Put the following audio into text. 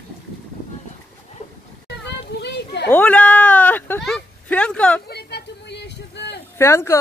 Oh là! Fais encore. Je voulais pas te mouiller les cheveux. Fais encore.